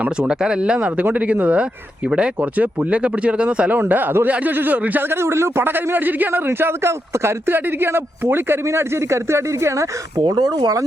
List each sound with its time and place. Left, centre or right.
0.0 s speech: right
0.8 s speech: right
3.8 s speech: right
5.0 s a man's voice: right
7.1 s a man's voice: right
8.6 s speech: right